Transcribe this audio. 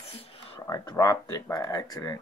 I dropped it by accident.